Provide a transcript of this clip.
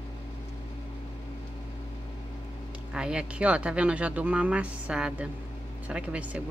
Aí aqui, ó, tá vendo? Eu já dou uma amassada. Será que vai ser